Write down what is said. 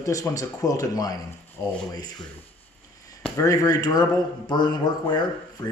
This one's a quilted lining all the way through. Very, very durable Bern workwear for